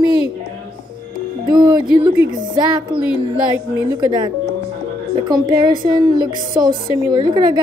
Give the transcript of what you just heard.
Me. Dude, you look exactly like me. Look at that. The comparison looks so similar. Look at that guy.